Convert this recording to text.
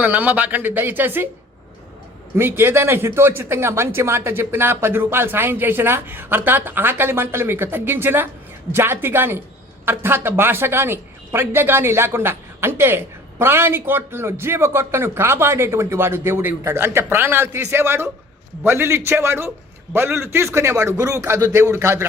నమ్మబాకండి దయచేసి. మీకు ఏదైనా హితోచితంగా మంచి మాట చెప్పినా, 10 రూపాయలు సాయం చేసినా, అర్థాత్ ఆకలి మంటలు మీకు తగ్గించినా, జాతి కానీ అర్థాత్ భాష కానీ ప్రజ్ఞ కానీ లేకుండా, అంటే ప్రాణి కోట్లను జీవకోట్లను కాపాడేటువంటి వాడు దేవుడై ఉంటాడు. అంటే ప్రాణాలు తీసేవాడు, బలులు ఇచ్చేవాడు, బలులు తీసుకునేవాడు గురువు కాదు, దేవుడు కాదు.